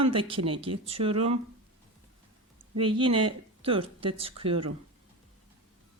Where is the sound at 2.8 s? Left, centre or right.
Centre.